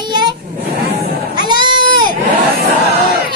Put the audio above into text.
Hello.